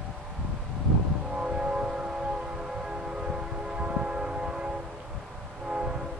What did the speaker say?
(no speech)